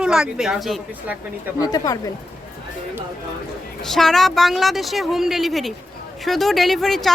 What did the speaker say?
লাগবে, জি। পিস লাগবে নিতে নিতে পারবেন। সারা বাংলাদেশে হোম ডেলিভারি, শুধু ডেলিভারি।